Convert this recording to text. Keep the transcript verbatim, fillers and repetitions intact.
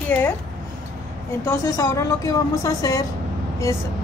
Entonces ahora lo que vamos a hacer es